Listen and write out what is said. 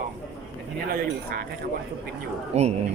แต่ทีนี้เราจะอยู่ขาแค่ carbon footprint อยู่ อืม